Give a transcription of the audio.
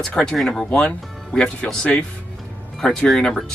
That's criteria number one. We have to feel safe. Criteria number